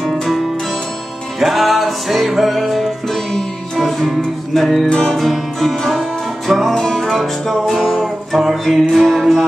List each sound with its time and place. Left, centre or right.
1.4 s music: centre
4.8 s music: centre
5.2 s music: centre
6.7 s music: centre
7.1 s music: centre
8.3 s music: centre